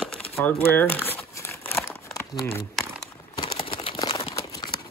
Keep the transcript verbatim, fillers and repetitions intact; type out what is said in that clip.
Hardware. Hmm.